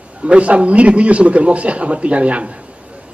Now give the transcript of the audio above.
Mbay Sàmm mii de bu ñëw sama kër, mook Cheikh Ahmad Tidiane yaa ànd.